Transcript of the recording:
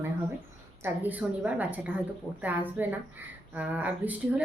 মনে হবে। আজকে শনিবার, বাচ্চাটা হয়তো পড়তে আসবে না, আর বৃষ্টি হলে।